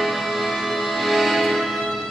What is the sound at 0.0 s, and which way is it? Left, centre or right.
Music, centre.